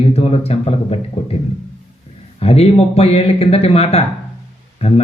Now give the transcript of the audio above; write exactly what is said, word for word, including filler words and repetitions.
జీవితంలో చెంపలకు బట్టి కొట్టింది. అది ముప్పై ఏళ్ల కిందటి మాట అన్న.